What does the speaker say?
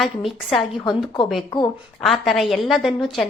Mix ಆಗಿ ಹೊಂದ್ಕೋಬೇಕು. ಆ ಥರ ಎಲ್ಲದನ್ನು ಚೆನ್ನಾಗಿ.